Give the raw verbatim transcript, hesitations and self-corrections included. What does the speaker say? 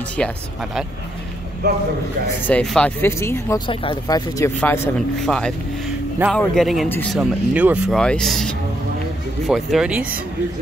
G T S, my bad. Say five fifty, looks like either five fifty or five seventy-five. Now we're getting into some newer Ferraris, four thirties.